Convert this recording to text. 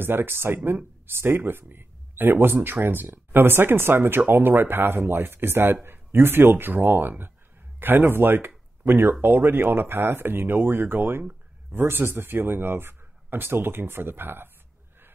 That excitement stayed with me and it wasn't transient. Now, the second sign that you're on the right path in life is that you feel drawn, kind of like when you're already on a path and you know where you're going versus the feeling of, I'm still looking for the path.